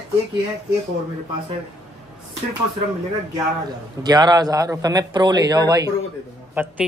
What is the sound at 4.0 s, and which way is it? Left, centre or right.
A man's voice, centre.